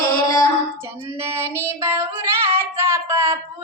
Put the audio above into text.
चंदनी बावरा चापा.